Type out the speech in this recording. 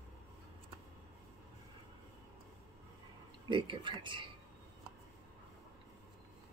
देखिए फ्रेंड्स।